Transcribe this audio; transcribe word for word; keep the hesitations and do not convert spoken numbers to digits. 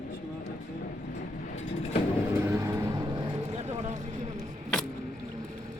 Ya.